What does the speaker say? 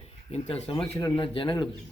ಇಂಥ ಸಮಸ್ಯೆಗಳನ್ನ ಜನಗಳು.